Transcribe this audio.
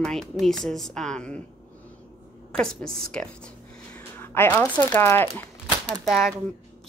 My niece's Christmas gift. I also got a bag of